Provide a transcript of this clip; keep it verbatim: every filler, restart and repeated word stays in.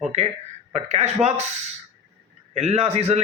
Okay, but cash box எல்லா சீசன்லையும்.